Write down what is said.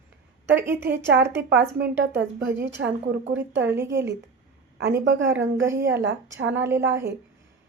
तर इथे 4 ते 5 मिनिटातच भजी छान कुरकुरीत तळली गेलीत आणि बघा, रंगही याला छान आलेला आहे.